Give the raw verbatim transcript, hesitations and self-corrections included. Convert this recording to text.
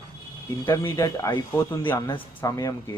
Intermediate అయిపోతుంది అన్న సమయంకి.